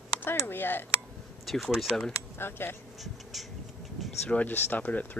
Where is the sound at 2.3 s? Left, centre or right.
Left.